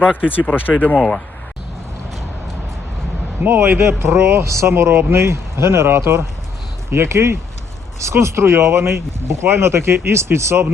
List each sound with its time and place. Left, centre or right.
0.0 s speech: centre
0.3 s speech: left
3.4 s speech: right